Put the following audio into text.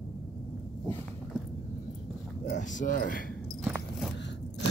Yes, sir.